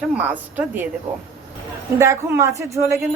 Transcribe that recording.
মাছটা দিয়ে দেব। দেখো মাছের ঝোলে কিন্তু।